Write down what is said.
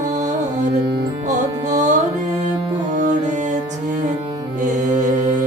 অধরে পড়েছে।